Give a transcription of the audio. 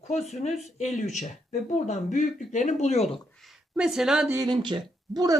Kosinüs 53'e ve buradan büyüklüklerini buluyorduk. Mesela diyelim ki burası